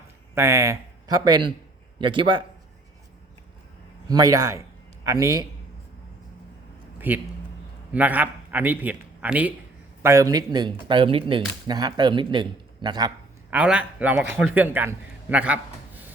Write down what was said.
แต่ถ้าเป็นอย่าคิดว่า ไม่ได้ อันนี้ ผิด นะครับ อันนี้ผิด อันนี้เติมนิดหนึ่งเติมนิดหนึ่งนะฮะเติมนิดหนึ่งนะครับ เอาละเรามาเข้าเรื่องกันนะครับ